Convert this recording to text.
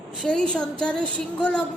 সেই সঞ্চারে সিংহলগ্ন।